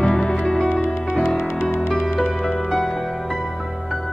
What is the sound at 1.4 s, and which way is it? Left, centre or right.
Music, left.